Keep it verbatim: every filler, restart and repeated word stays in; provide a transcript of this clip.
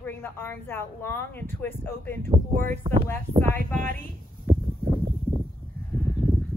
Bring the arms out long and twist open towards the left side body.